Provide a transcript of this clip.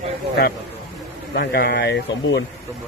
ครับ ร่างกายสมบูรณ์